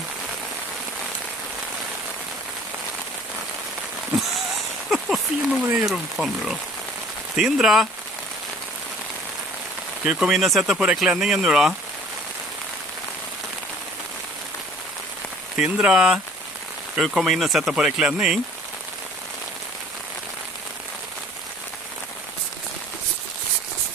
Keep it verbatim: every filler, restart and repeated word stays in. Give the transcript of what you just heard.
Vad fin hon är i rumpan nu då. Tindra! Ska du komma in och sätta på dig klänningen nu då? Tindra! Ska du komma in och sätta på dig klänning?